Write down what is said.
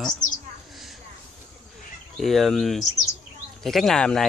Thì cái cách làm này.